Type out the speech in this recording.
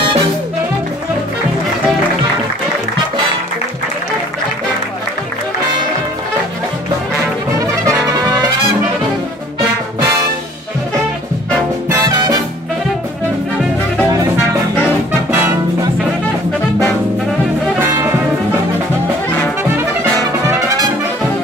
(no speech)